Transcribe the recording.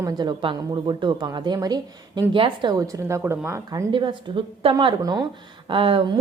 மஞ்சள் வைப்பாங்க, 3 பொட்டு வைப்பாங்க. அதே மாதிரி நீங்கள் கேஸ் ஸ்டவ் வச்சுருந்தா கூடமா கண்டிப்பாக சுத்தமாக இருக்கணும்.